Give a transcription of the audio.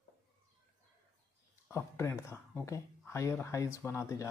Up trend था। Okay, higher highs बनाते जा।